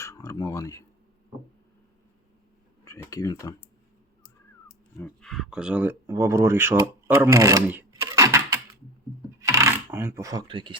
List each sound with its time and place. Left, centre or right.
0.0 s speech: centre
2.8 s speech: centre
4.9 s speech: centre
9.4 s a sound: centre